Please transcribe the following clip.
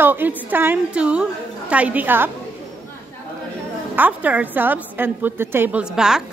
So it's time to tidy up after ourselves and put the tables back.